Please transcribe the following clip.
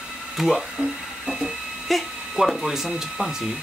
2. Kok ada tulisan Jepang sih?